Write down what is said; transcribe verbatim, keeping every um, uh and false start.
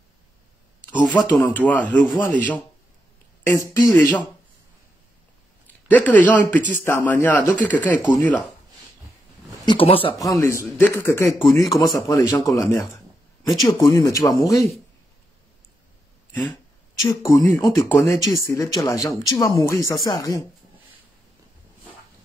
Revois ton entourage, revois les gens. Inspire les gens. Dès que les gens ont une petite starmania, dès que quelqu'un est connu là, il commence à prendre les... Dès que quelqu'un est connu, il commence à prendre les gens comme la merde. Mais tu es connu, mais tu vas mourir. Hein? Tu es connu, on te connaît, tu es célèbre, tu as l'argent. Tu vas mourir, ça ne sert à rien.